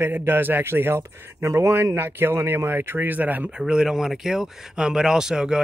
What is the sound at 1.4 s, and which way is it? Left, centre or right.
Speech, right.